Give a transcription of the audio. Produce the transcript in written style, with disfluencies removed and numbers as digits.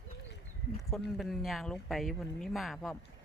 คนเป็นยางลงไปอยู่บนมีหมาพร้อม